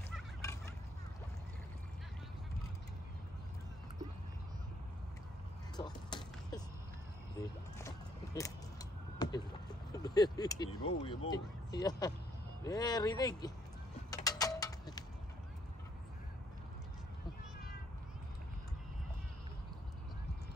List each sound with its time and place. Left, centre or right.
5.8 s music: centre
7.8 s vehicle: centre
10.0 s speech: centre
10.7 s speech: left
11.1 s speech: centre
14.1 s a sound: centre